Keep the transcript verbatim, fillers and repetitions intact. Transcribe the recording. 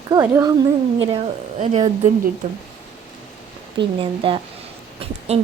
ഓരോന്ന് ഇങ്ങനെ ഓരോ ഇതുണ്ട് കേട്ടോ. പിന്നെന്താ.